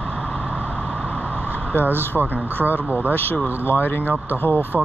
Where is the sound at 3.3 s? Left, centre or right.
Left.